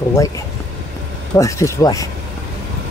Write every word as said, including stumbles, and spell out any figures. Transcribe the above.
Light. What's this way?